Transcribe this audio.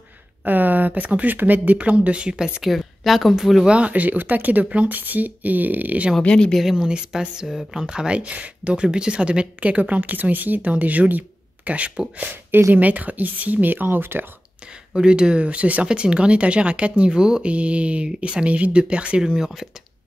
Parce qu'en plus, je peux mettre des plantes dessus parce que là, comme vous pouvez le voir, j'ai au taquet de plantes ici et j'aimerais bien libérer mon espace plan de travail. Donc, le but, ce sera de mettre quelques plantes qui sont ici dans des jolis cache-pots et les mettre ici, mais en hauteur. Au lieu de... En fait, c'est une grande étagère à 4 niveaux et ça m'évite de percer le mur, en fait.